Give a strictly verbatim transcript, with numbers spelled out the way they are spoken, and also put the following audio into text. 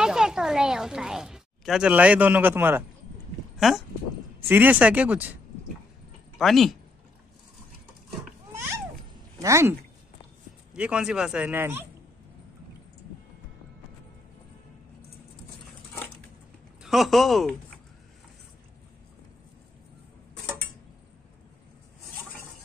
ऐसे तो नहीं होता है। क्या चल रहा है ये दोनों का तुम्हारा? हाँ सीरियस है क्या कुछ? पानी नैन, ये कौन सी भाषा है नैन? हो हो।